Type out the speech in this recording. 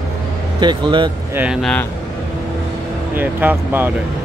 Take a look and yeah, talk about it.